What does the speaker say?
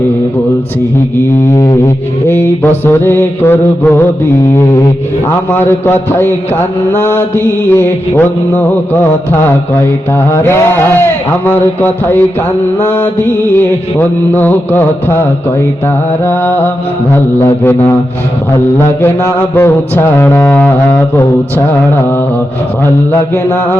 বলছি গিয়ে এই বছরে করব বিয়ে। আমার কথাই কান্না দিয়ে অন্য কথা কয় তারা, আমার কথাই কান্না দিয়ে অন্য কথা কয় তারা। ভাল লাগে না, ভাল লাগে না বউ ছাড়া, বউ ছাড়া ভাল লাগে না।